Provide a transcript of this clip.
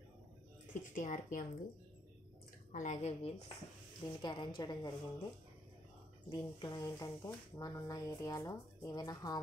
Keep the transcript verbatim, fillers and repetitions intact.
Sixty ఆర్పిఎంవి అలాగే wheels దీనికి arrange చేయడం జరిగింది. దీంట్లో ఏంటంటే మనున్న ఏరియాలో ఏవైనా హార్మ్.